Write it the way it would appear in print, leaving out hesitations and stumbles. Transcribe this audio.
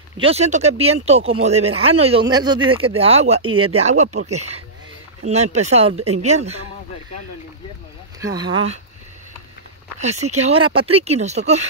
Yo siento que es viento como de verano y don Nelson dice que es de agua. Y es de agua porque no ha empezado el invierno. Estamos acercando el invierno, ¿verdad? Ajá. Así que ahora Patricky nos tocó.